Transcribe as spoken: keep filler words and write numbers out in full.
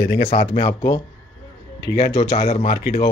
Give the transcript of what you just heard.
दे देंगे साथ में आपको, ठीक है। जो चार्जर मार्केट का।